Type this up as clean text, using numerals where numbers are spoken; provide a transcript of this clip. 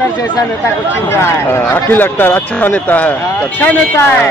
जैसा नेता को चुन रहा है। अकील अख्तर अच्छा नेता है। अच्छा नेता है।